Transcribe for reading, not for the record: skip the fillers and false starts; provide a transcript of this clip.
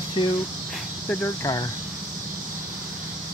To the dirt car.